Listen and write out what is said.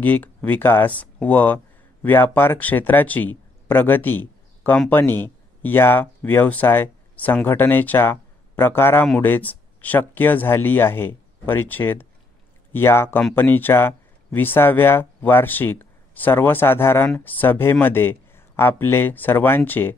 औद्योगिक विकास व व्यापार क्षेत्राची प्रगती कंपनी या व्यवसाय संघटनेच्या प्रकारामुळेच शक्य झाली आहे. परिच्छेद. या कंपनीच्या 20व्या वार्षिक सर्वसाधारण सभेमध्ये आपले सर्वांचे.